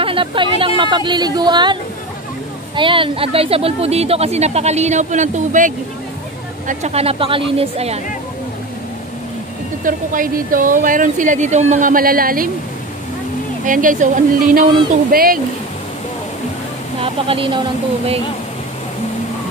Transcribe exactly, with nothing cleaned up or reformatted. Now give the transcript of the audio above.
Hanap kayo ng mapagliliguan. Ayan, advisable po dito kasi napakalinaw po ng tubig. At saka napakalinis, ayan. Itutur ko kayo dito. Mayroon sila dito mga malalalim. Ayan guys, oh, ang linaw ng tubig. Napakalinaw ng tubig.